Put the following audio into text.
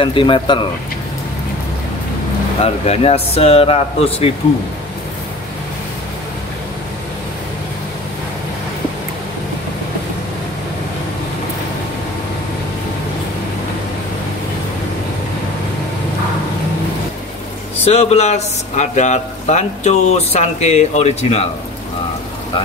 Cm. Harganya 100.000. 11 ada Tancho Sanke original. Nah,